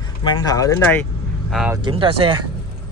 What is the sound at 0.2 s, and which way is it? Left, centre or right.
Speech, centre.